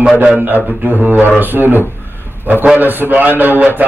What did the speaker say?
Muhammadan abduhu wa rasuluh. Wa qala subhanahu wa.